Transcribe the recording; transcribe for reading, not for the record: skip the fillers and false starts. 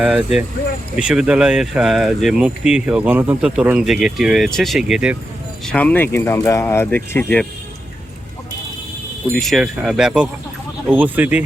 যে বিশ্ববিদ্যালয়ের যে মুক্তি ও গণতন্ত্র তোরণ যে গেটটি রয়েছে সেই গেটের সামনে কিন্তু আমরা দেখছি যে পুলিশের ব্যাপক উপস্থিতি।